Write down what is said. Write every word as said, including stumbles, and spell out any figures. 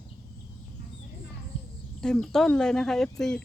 เต็มต้นเลยนะคะ FC.